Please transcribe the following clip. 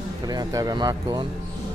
خلينا نتابع معكم.